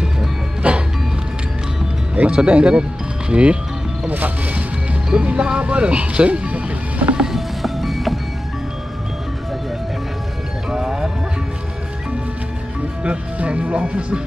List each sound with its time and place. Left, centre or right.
0.6 s music: right
2.2 s speech: right
4.1 s music: right
5.1 s speech: right
5.6 s music: right
7.3 s music: centre
10.7 s music: centre
13.0 s music: right
13.8 s speech: right